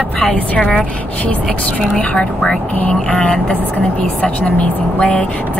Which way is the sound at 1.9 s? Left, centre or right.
Centre.